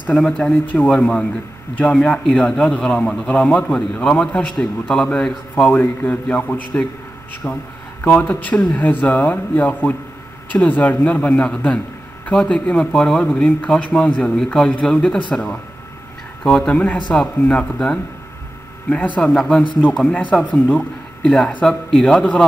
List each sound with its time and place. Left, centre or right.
0.1 s a man's voice: centre
4.6 s a man's voice: centre
19.1 s a man's voice: centre
21.6 s speech: centre